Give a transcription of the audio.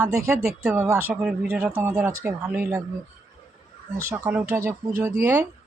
দেখে দেখতে পাবে। আশা করি ভিডিওটা তোমাদের আজকে ভালোই লাগবে। সকালে উঠে যে পুজো দিয়ে।